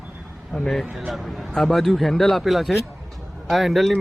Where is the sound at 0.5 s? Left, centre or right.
Centre.